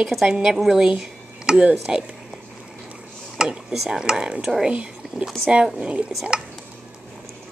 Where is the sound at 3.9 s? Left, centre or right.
Centre.